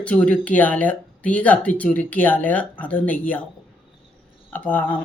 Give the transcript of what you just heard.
ചുരുക്കിയാൽ, തീ കത്തിച്ചുരുക്കിയാൽ അത് നെയ്യാവും. അപ്പോൾ.